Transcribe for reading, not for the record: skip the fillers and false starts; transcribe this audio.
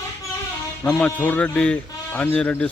ನಮ್ಮ ಚೌಡರೆಡ್ಡಿ ಆಂಜನೇಯ ರೆಡ್ಡಿ.